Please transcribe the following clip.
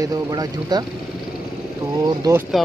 दो बड़ा झूठा। तो और दोस्त।